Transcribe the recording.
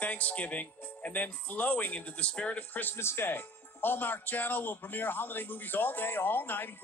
Thanksgiving and then flowing into the spirit of Christmas Day. Hallmark Channel will premiere holiday movies all day, all night.